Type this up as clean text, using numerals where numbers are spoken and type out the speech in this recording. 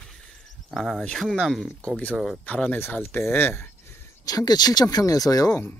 향남 거기서 발안해서 할 때 참깨 7,000평에서요.